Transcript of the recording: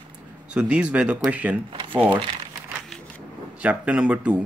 So these were the question for chapter number 2.